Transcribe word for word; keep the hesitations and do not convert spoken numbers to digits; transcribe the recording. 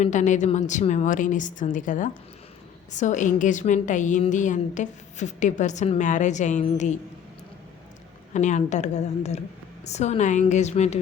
అనేది మంచి మెమొరీని ఇస్తుంది కదా. సో ఎంగేజ్మెంట్ అయ్యింది అంటే fifty percent marriage అయింది అని అంటారు కదా అందరూ. సో నా ఎంగేజ్మెంట్.